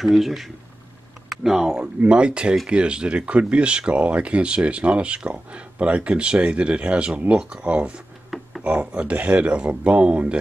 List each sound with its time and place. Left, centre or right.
0.0 s speech: centre
1.8 s speech: right
8.3 s a sound: centre
8.6 s speech: right